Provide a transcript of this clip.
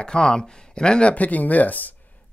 And I ended up picking this.